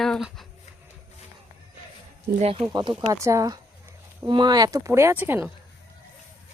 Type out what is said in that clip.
দেখো কত কাঁচা। উমা, এত পড়ে আছে কেন?